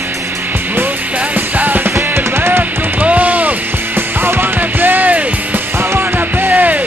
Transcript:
Who can tell me where to go? I wanna be, I wanna be.